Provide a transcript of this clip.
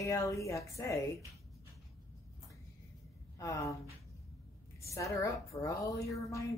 Alexa, set her up for all your reminders.